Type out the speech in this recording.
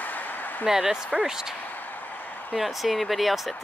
met us first. We don't see anybody else at